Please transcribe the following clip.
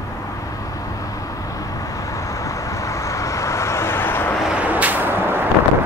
(no speech)